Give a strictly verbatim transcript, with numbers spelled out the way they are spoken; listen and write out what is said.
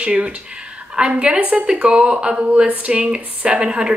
Shoot. I'm gonna set the goal of listing seven hundred.